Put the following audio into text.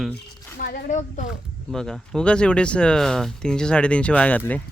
माझ्याकडे बघतो. बघा, उगाच एवढेच 300 350 वाया घातले.